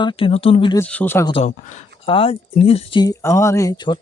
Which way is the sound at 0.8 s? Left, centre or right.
Centre.